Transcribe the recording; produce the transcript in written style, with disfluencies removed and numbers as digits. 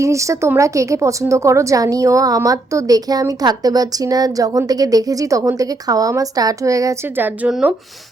জিনিসটা তোমরা কে কে পছন্দ করো জানিও। আমার তো দেখে আমি থাকতে পারছি না, যখন থেকে দেখেছি তখন থেকে খাওয়া আমার স্টার্ট হয়ে গেছে, যার জন্য।